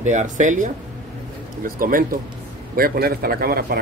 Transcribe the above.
De Arcelia. Les comento, voy a poner hasta la cámara para